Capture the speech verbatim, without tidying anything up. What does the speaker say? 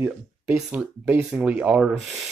Basically, basically our.